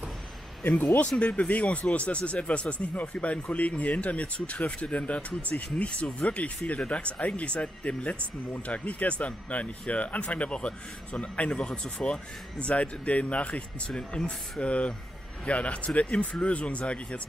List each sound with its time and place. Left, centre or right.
1.2 s speech: left
13.8 s speech: left